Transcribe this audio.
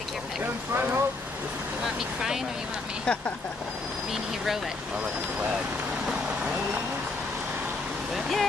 Take your pick. You want me crying or you want me being heroic? I like the flag. Yay!